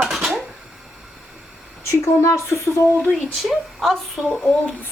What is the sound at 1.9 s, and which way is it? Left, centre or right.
Stir, left.